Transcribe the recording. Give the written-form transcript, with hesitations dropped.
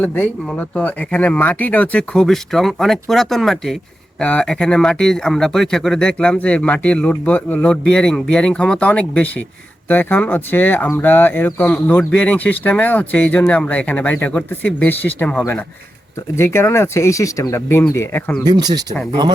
দেই মূলত এখানে মাটিটা হচ্ছে খুব স্ট্রং, অনেক পুরাতন মাটি। এখানে মাটি আমরা পরীক্ষা করে দেখলাম যে মাটির load bearing bearing ক্ষমতা অনেক বেশি। তো এখন হচ্ছে আমরা এরকম লোড বিয়ারিং সিস্টেমে হচ্ছে এই জন্য আমরা এখানে বাড়িটা করতেছি, বেস সিস্টেম হবে না। তো যে কারণে হচ্ছে এই সিস্টেমটা বিম দিয়ে এখন বিম সিস্টেম। হ্যাঁ, বিম।